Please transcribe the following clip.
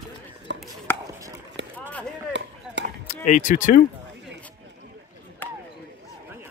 8-2-2.